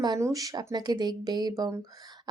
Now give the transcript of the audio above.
মানুষ আপনাকে দেখবে এবং।